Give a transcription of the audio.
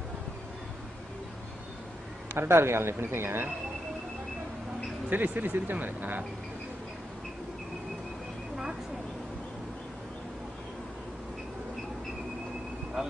கரெக்டாக இருக்கு யாழினி ஃபினிஷிங்க. சரி சரி, சிரிச்ச மாதிரி. ஆ.